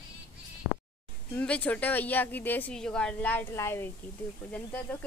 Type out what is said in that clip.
बे छोटे भैया की देसी जुगाड़ लाइट लाए की देखो जनता तो।